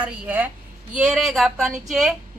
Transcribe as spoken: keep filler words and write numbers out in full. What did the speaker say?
रही है। ये रहेगा आपका नीचे।